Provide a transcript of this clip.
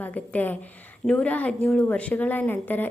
ಆಗುತ್ತೆ. 117 ವರ್ಷಗಳ ನಂತರ.